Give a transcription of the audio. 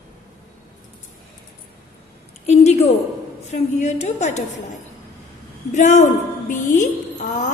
Indigo, from here to butterfly. Brown, B-R.